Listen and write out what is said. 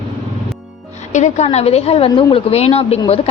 இதற்கான விதைகள் வந்து உங்களுக்கு வேணும் அப்படிங்கும்போது.